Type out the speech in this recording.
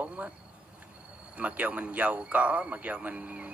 Á, mặc dù mình giàu có, mặc dù mình.